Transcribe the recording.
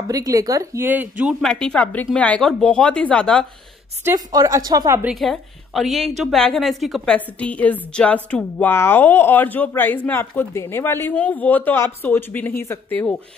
Fabric लेकर, ये jute मैटी fabric में आएगा और बहुत ही ज्यादा स्टिफ और अच्छा फैब्रिक है। और ये जो बैग है ना, इसकी capacity is just wow. और जो प्राइस मैं आपको देने वाली हूँ वो तो आप सोच भी नहीं सकते हो।